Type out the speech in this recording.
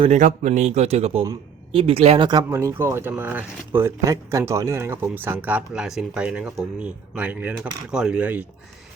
วัสดีครับวันนี้ก็เจอกับผมอีกแล้วนะครับ วันนี้ก็จะมาเปิดแพ็กกันต่อเนื่องนะครับ ผมสั่งการ์ดลายเซ็นไปนะครับ ผมนี่มาอีกแล้วนะครับแล้วก็เหลืออีก